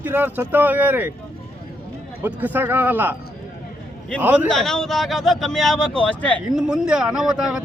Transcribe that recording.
ಸತ್ತೋಗ್ಯಾರಿ, ಬದುಕಿಸಕ್ಕಾಗಲ್ಲ. ಇನ್ ಮುಂದೆ ಅನಾಹುತ ಆಗೋದು ಕಮ್ಮಿ ಆಗ್ಬೇಕು ಅಷ್ಟೇ. ಇನ್ನು ಮುಂದೆ ಅನಾಹುತ.